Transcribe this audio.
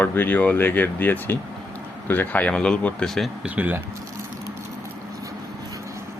Video লেগের দিয়েছি। তো যে খাই, আমার লোল পড়তেছে। বিসমিল্লাহ।